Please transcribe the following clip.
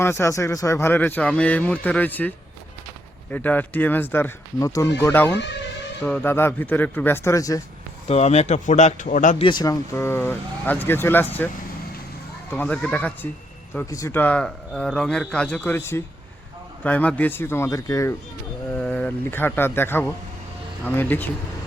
আছে? আশা করি সবাই ভালো রয়েছে। আমি এই মুহূর্তে রয়েছি, এটা টিএমএস দার নতুন গোডাউন। তো দাদা ভিতরে একটু ব্যস্ত রয়েছে। তো আমি একটা প্রোডাক্ট অর্ডার দিয়েছিলাম, তো আজকে চলে আসছে, তোমাদেরকে দেখাচ্ছি। তো কিছুটা রঙের কাজও করেছি, প্রাইমার দিয়েছি, তোমাদেরকে লেখাটা দেখাবো, আমি লিখি।